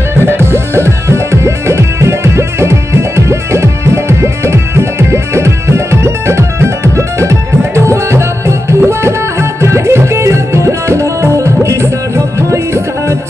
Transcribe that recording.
दुआरा पपुआरा जाहि के अगोरला कि साढ़ भैंसा।